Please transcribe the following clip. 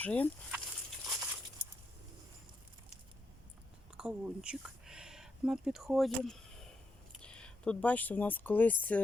Тут кавунчик на підході. Тут, бачите, у нас колись.